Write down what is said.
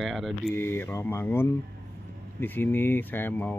Saya ada di Rawamangun. Di sini saya mau